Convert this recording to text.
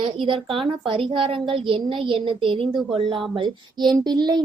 இதற்கான பரிகாரங்கள் என்ன என்ன தெரிந்து கொள்ளாமல் என் பிள்ளை.